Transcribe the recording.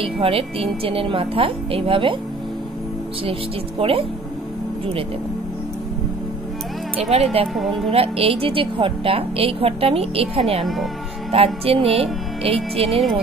এই ঘরের 3 চেনের মাথায় এইভাবে স্লিপ স্টিচ করে জুড়ে দেব। এবারে দেখো বন্ধুরা, এই যে ঘরটা, এই ঘরটা আমি এখানে আনবো, তার জন্যে এই চেনের।